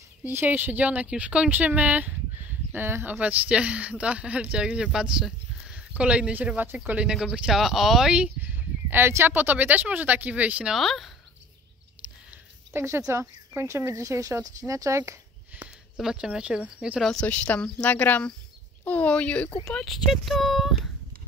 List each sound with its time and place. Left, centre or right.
0.2 s speech: right
3.2 s speech: centre
8.9 s speech: right; by 10.7 s centre
10.7 s speech: centre
12.7 s speech: right
14.4 s speech: right
16.0 s speech: centre
17.0 s speech: centre
19.7 s speech: centre